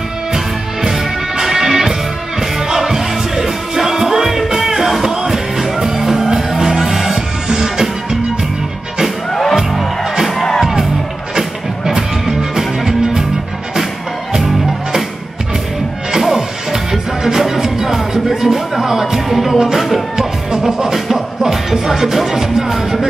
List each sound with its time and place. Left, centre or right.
1.4 s music: centre
9.3 s music: centre
12.3 s music: centre
14.3 s music: right
16.1 s music: centre
19.2 s music: centre
20.2 s music: centre